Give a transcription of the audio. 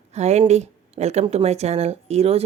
Hi అండి, welcome to my channel. ఈరోజు